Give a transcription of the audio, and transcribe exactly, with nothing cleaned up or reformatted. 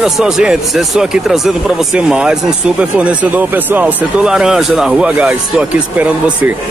Olha só, gente, estou aqui trazendo para você mais um super fornecedor, pessoal, setor laranja, na Rua H, estou aqui esperando você.